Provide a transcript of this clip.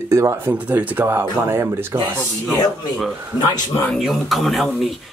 The right thing to do to go out at 1 a.m. with this guy? Yes, you help me. Nice man, you come and help me.